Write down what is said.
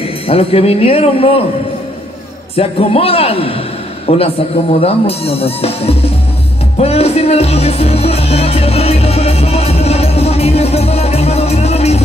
A lo que vinieron, no. Se acomodan o las acomodamos, mamacita. Pueden decirme lo que se me ocurre, pero atrevido, pero como la cara conmigo, estando la calma, no dirán lo mismo.